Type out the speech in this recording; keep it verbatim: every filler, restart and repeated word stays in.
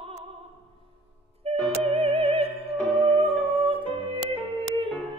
(no speech)